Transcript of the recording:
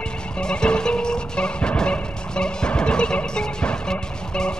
(no speech)